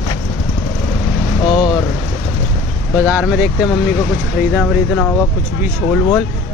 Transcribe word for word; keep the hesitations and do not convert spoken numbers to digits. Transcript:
और बाज़ार में देखते हैं मम्मी को कुछ ख़रीदना वरीदना होगा, कुछ भी शोल वोल।